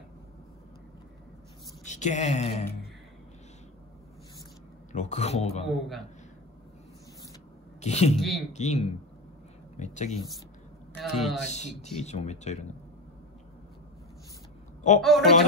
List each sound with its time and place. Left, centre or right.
1.9 s speech: left
4.9 s speech: left
5.7 s a man's voice: centre
7.8 s speech: left
10.9 s speech: centre
11.4 s speech: left
15.0 s a man's voice: centre